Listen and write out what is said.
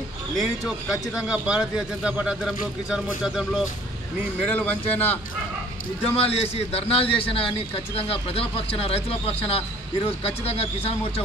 లేనిచో ఖచ్చితంగా భారతీయ జనతా పార్టీ ఆధ్వర్యంలో, కిసాన్ మోర్చా ఆధ్వర్యంలో మీ మెడలు వంచైనా ఉద్యమాలు చేసి ధర్నాలు చేసినా కానీ ఖచ్చితంగా ప్రజల పక్షాన, రైతుల పక్షాన ఈరోజు ఖచ్చితంగా కిసాన్ మోర్చా.